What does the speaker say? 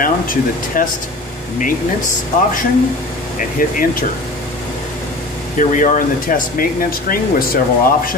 Down to the test maintenance option and hit enter. Here we are in the test maintenance screen with several options.